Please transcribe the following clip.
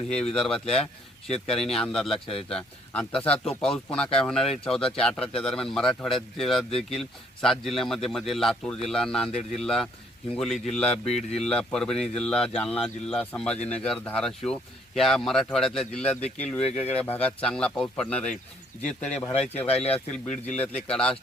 हे विदर्भातल्या शेतकऱ्यांनी अंदाज लक्षात घ्यायचा. आणि तसा तो पाऊस पुन्हा काय होणार आहे, 14च्या 18च्या दरम्यान मराठवाड्यात जिल्ह्यात देखील 7 जिल्ह्यामध्ये, म्हणजे लातूर जिल्हा, नांदेड जिल्हा, हिंगोली जिल्हा, बीड जिल्हा, परभणी जिल्हा, जालना जिल्हा, संभाजीनगर, धाराशिव या मराठवाड्यातल्या जिल्ह्यात देखील वेगवेगळ्या भागात चांगला पाऊस पडणार आहे. जे तळे भरायचे राहिले असतील बीड जिल्ह्यातले कडा.